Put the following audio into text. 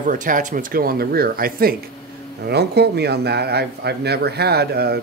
Attachments go on the rear, I think. Now, don't quote me on that. I've never had a